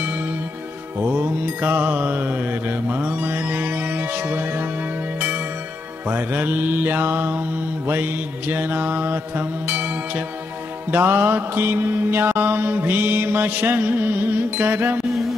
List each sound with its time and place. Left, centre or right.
1.0 s mantra: right
6.0 s mantra: right